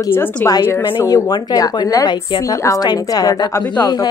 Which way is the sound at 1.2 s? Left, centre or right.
Left.